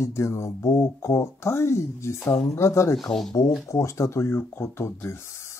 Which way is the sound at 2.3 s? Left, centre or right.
Left.